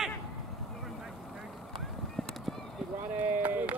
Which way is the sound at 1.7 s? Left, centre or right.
Centre.